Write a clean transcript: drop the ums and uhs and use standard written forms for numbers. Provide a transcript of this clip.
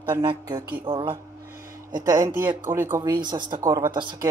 Näköökin olla. Että en tiedä, oliko viisasta korvata se.